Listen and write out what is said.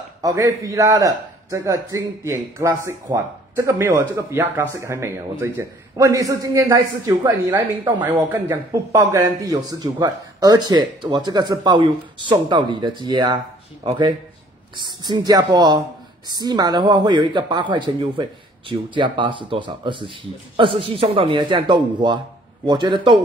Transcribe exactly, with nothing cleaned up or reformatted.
OK，Fila 的这个经典 Classic 款，这个没有啊，这个比较 Classic 还美啊，我这一件。问题是今天才十九块，你来明洞买，我跟你讲不包 guarantee 有十九块，而且我这个是包邮送到你的家，OK，新加坡哦，西马的话会有一个八块钱优惠，九加八是多少？二十七，二十七送到你的家豆五花，我觉得豆。